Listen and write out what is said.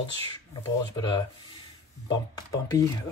Not a bulge, but a bumpy.